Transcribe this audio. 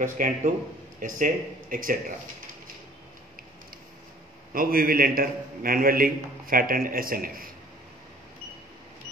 Scan 2, SA, etc. Now we will enter manually FAT and SNF.